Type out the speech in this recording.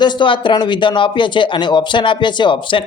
દોસ્તો, આ ત્રણ વિધાનો આપ્યા છે અને ઓપ્શન આપ્યા છે. ઓપ્શન